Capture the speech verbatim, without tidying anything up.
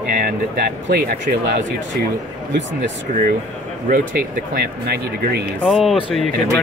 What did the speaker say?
And that plate actually allows you to loosen this screw, rotate the clamp ninety degrees. Oh, so you can run.